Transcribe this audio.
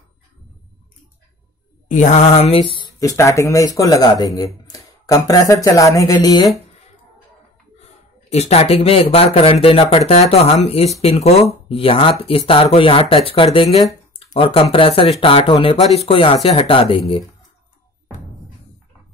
यहाँ हम इस स्टार्टिंग में इसको लगा देंगे। कंप्रेसर चलाने के लिए स्टार्टिंग में एक बार करंट देना पड़ता है, तो हम इस पिन को यहाँ, इस तार को यहाँ टच कर देंगे और कंप्रेसर स्टार्ट होने पर इसको यहाँ से हटा देंगे।